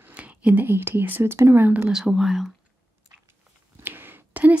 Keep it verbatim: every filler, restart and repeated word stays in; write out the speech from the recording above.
in the eighties, so it's been around a little while. Tennis.